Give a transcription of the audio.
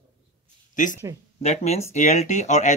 This that means ALT or